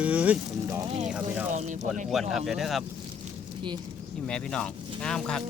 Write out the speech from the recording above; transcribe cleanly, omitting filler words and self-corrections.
ย ดอกนี่ครับพี่น้อง ดอกนี่ อ้วนๆ ครับ เดี๋ยวเด้อครับ พี่ นี่แม่พี่น้อง งามคัก